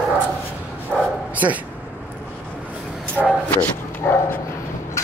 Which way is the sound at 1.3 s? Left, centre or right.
Right.